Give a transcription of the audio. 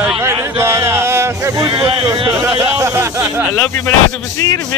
Ik weet niet, maar geen moeite voor te doen. En loop je me nou te versieren?